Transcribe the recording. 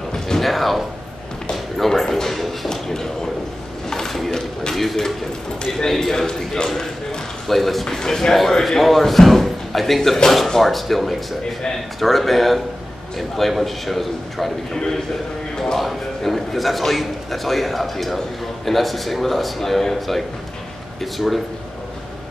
And now, there are no record labels, you know, and MTV doesn't play music, and radio has become, playlists become smaller and smaller, so I think the first part still makes sense. Start a band and play a bunch of shows and try to become really good live. And because that's all you have, you know? And that's the same with us, you know? It's like, it's sort of,